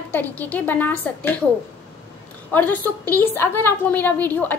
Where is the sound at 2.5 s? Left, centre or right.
Centre.